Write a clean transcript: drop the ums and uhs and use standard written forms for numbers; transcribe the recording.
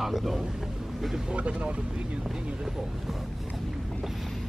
Allt av. Du pratar med någon, ingen respons. Va? Ingenting.